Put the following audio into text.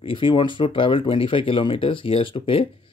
If he wants to travel 25 kilometers, he has to pay